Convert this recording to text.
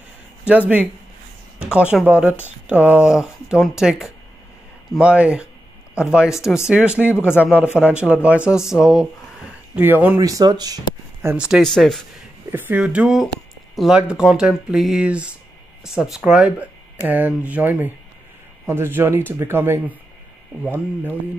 Just be caution about it. Don't take my advice too seriously because I'm not a financial advisor. So do your own research and stay safe. If you do like the content, please subscribe and join me on this journey to becoming 1 million.